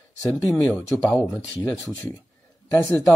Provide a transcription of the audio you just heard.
神并没有就把我们提了出去。但是到